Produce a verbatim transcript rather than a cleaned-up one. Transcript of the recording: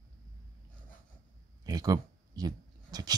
예, 그 이게.